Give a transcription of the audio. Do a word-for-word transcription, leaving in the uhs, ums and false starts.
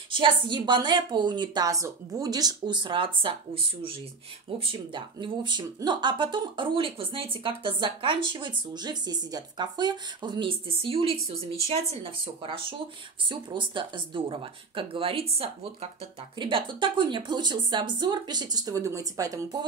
Сейчас ебане по унитазу, будешь усраться всю жизнь. В общем, да. В общем, ну, а потом ролик, вы знаете, как-то заканчивается, уже все сидят в кафе вместе с Юлей, все замечательно, все хорошо, все просто здорово. Как говорится, вот как-то так. Ребят, вот такой у меня получился обзор. Пишите, что вы думаете по этому поводу.